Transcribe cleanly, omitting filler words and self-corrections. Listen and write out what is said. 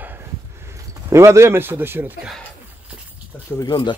No i ładujemy jeszcze do środka. Tak to wygląda.